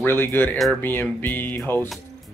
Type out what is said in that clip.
Really good Airbnb host.